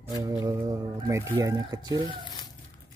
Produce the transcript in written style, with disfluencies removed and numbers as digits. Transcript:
Medianya kecil.